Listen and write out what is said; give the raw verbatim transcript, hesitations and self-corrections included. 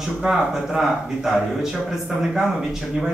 Чука Петра Віталійовича представниками від Чернівецької.